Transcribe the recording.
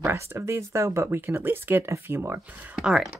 Rest of these though, but we can at least get a few more. All right.